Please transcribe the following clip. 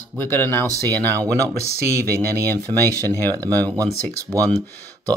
We're going to now see, and now we're not receiving any information here at the moment, 161.